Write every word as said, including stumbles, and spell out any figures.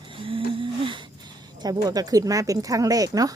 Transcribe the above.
ชาวบัวก็ขึ้นมาเป็นครั้งแรกเนาะ